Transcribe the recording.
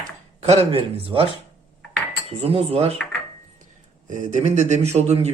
Karabiberimiz var. Tuzumuz var. Demin de demiş olduğum gibi.